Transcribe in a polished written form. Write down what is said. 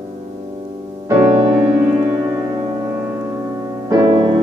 (no speech)